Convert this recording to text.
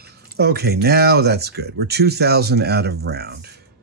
Okay, now that's good. We're 2,000 out of round.